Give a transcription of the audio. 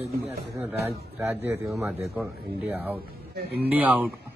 އިންޑިއާ ސިފައިން ރާއްޖޭގަ ތިބުމާ ދެކޮޅު. އިންޑިއާ އައުޓް. އިންޑިއާ އައުޓް.